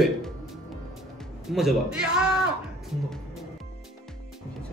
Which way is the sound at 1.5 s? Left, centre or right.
Centre.